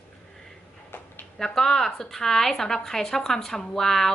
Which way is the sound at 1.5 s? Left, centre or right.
Centre.